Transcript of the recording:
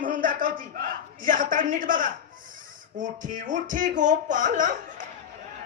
म्हणून दाखवती. तिच्या हातात नीट बघा. उठी उठी गोपाला.